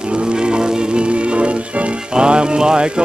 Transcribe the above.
Blues. I'm like a